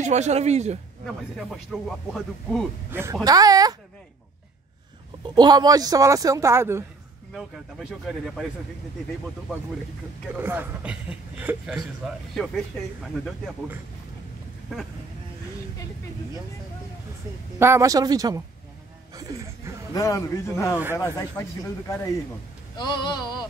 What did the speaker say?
Mostra no vídeo. Não, mas ele já mostrou a porra do cu. E a porra do Ah, é? Também, irmão. O Ramon estava lá sentado. Não, cara, tava jogando. Ele apareceu na frente da TV e botou o bagulho aqui que eu quero mais. Fecha os olhos. Eu fechei, mas não deu tempo. Ele fez isso. Vai, mostra no vídeo, Ramon. Não, no vídeo não. Vai vazar as partes de do cara aí, irmão. Ô, ô, ô.